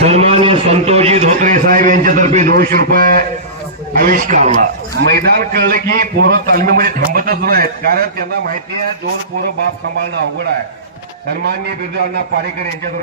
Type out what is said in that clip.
सन्मान्य संतोषजी धोत्रे साहेब यांच्यातर्फे 200 रुपये आविष्कारला. मैदान कळलं की पोरं तालमीमध्ये थांबतच नाहीत, कारण त्यांना माहिती आहे दोन पोरं बाप सांभाळणं अवघड आहे. सन्मान्य बिरजू अण्णा पारेकर यांच्यातर्फे.